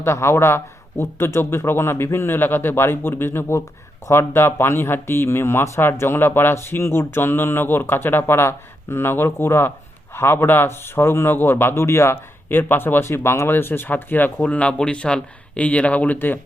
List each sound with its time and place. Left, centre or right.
0.0 s speech: left
12.5 s speech: left